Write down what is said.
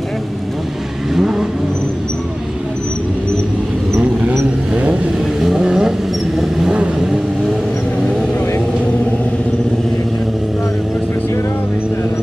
(no speech)